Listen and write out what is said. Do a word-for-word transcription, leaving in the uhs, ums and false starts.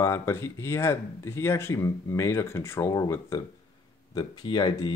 But he, he had he actually made a controller with the the P I D.